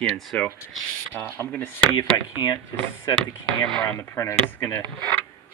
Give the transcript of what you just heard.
In. So I'm going to see if I can't just set the camera on the printer. It's going to